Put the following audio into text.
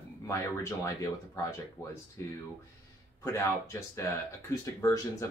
My original idea with the project was to put out just acoustic versions of